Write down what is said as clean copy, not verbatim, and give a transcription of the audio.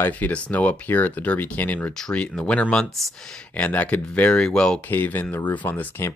Feet of snow up here at the Derby Canyon Retreat in the winter months, and that could very well cave in the roof on this camper.